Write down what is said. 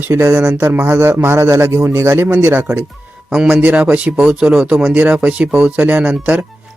बसविल्यानंतर महाराजाला घेऊन निघाले मंदिराकडे. मग मंदिरापाशी पोहोचलो होतो. मंदिरापाशी पोहोचल्यानंतर.